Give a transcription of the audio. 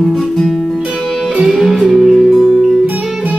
(no speech)